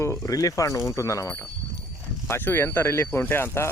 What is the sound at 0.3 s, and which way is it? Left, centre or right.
Speech, left.